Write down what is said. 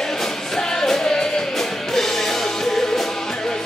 Saturday.